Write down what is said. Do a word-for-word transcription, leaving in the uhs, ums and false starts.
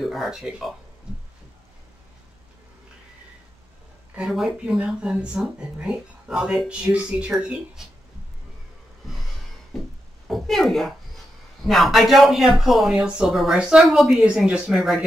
Our table. Gotta wipe your mouth on something, right? All that juicy turkey. There we go. Now, I don't have colonial silverware, so I will be using just my regular.